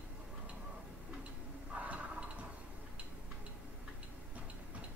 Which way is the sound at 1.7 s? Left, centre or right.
Right.